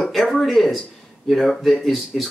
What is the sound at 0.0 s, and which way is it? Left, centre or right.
Speech, centre.